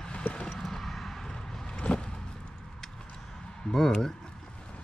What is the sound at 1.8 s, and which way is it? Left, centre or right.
Vehicle, left.